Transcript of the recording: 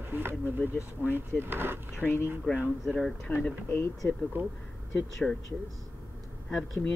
And religious-oriented training grounds that are kind of atypical to churches, have community.